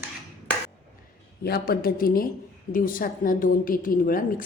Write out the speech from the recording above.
या पद्धतीने दिवसातनं 2 ते 3 वेळा मिक्स.